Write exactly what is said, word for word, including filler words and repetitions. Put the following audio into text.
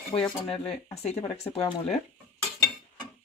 Voy a ponerle aceite para que se pueda moler.